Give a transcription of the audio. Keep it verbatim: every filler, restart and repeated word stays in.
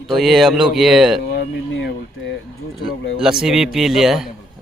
तो ये हम लोग ये लस्सी भी पी लिया है।